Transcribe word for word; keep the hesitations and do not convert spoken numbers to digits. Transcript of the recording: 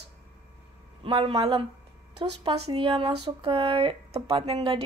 Malam-malam. Terus pas dia masuk ke tempat yang gak.